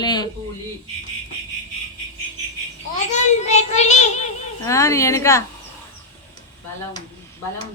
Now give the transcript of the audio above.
పూలి. నీ వెనుక. బలం బలం.